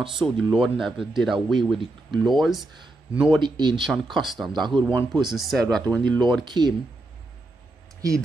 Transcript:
So. The Lord never did away with the laws nor the ancient customs. I heard one person said that when the Lord came, he